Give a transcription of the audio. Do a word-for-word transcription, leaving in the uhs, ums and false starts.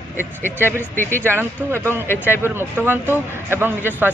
H I ଭିର ସ୍ଥିତି ଜାଣନ୍ତୁ ଏବଂ ଏଚ୍ I ଭିରୁ ମୁକ୍ତ ହୁଅନ୍ତୁ ଏବଂ ନିଜ ସ୍ୱାସ୍ଥ୍ୟ।